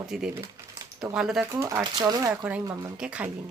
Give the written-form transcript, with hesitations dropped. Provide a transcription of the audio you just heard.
দেবে। তো ভালো থাকো, আর চলো এখন আমি মাম্মামকে খাইয়ে নিই।